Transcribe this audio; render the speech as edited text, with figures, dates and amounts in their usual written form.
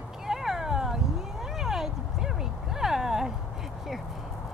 Girl, yeah, it's very good. Here.